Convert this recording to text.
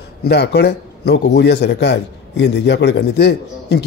Ndakore nokoboria eserekari egento giakorekanete inki.